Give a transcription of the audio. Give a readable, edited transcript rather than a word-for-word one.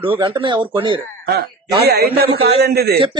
వెంటనే ఎవరు కొనేరు. ఇది ఐటమ్ కాదండి ఇది.